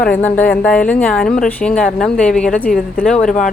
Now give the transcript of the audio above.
പറയുന്നുണ്ട്, എന്തായാലും ഞാനും ഋഷിയും കാരണം ദേവികയുടെ ജീവിതത്തിൽ ഒരുപാട്